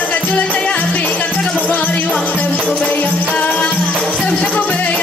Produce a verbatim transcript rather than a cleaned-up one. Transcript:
Kajula chayapi kataka bumari wang tem kubeyangka. Sem.